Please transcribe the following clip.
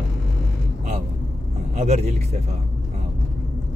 ها هو باردين الكتاف. ها هو.